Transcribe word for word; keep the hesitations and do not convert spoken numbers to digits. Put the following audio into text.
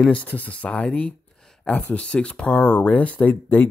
Menace to society after six prior arrests. They they.